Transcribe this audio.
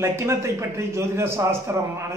லக்கினத்தை பற்றி ஜோதிட சாஸ்திரம்.